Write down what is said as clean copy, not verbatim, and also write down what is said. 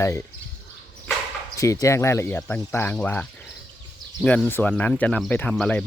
ชี้แจงรายละเอียดต่างๆ ว่า เงินส่วนนั้นจะนำไปทำอะไร